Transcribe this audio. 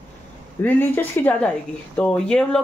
Religious की ज़्यादा आएगी। तो ये व्लॉग।